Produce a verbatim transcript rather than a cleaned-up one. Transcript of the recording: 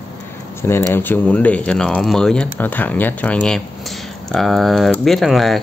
Cho nên là em chưa muốn để cho nó mới nhất, nó thẳng nhất cho anh em. À, biết rằng là.